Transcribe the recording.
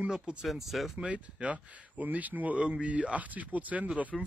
100% self-made, ja, und nicht nur irgendwie 80% oder 50.